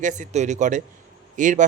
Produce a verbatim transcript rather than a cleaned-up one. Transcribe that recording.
Acid তৈরি করে। এর।